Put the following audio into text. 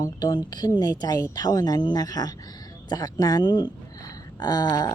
ตนขึ้นในใจเท่านั้นนะคะ จากนั้น